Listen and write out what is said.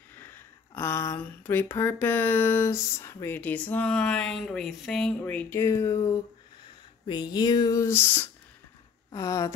Repurpose, redesign, rethink, redo, reuse.